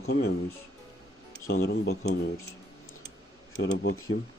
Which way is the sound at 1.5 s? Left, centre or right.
Left.